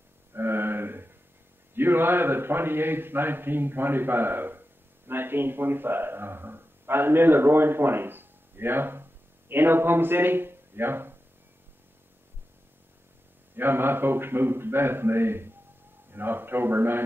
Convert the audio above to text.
July the 28th, 1925. 1925. Uh-huh. Right in the middle of the Roaring Twenties. Yeah. In Oklahoma City? Yeah. Yeah, my folks moved to Bethany in October.